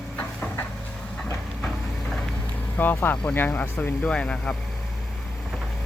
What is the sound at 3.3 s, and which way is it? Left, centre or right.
Speech, left.